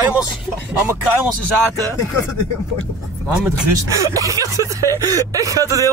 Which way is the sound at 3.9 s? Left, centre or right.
Right.